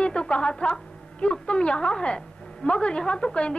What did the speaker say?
तो कहा था कि उत्तम यहाँ है, मगर यहाँ तो कहीं।